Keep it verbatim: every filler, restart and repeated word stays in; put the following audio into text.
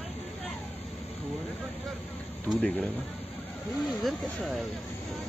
तू देख रहा है ना? नहीं, इधर कैसा है?